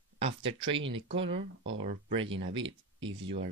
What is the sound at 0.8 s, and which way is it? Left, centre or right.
Speech, right.